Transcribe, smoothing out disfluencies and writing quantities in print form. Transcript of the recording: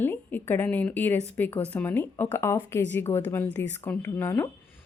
ఇక్కడ నేను ఈ రెసిపీ కోసమని ఒక హాఫ్ కేజీ గోధుమలు తీసుకుంటున్నాను.